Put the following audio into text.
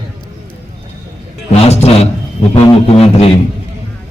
రాష్ట్ర ఉప ముఖ్యమంత్రి.